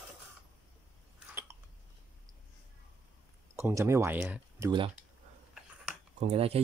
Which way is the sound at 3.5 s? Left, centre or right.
Centre.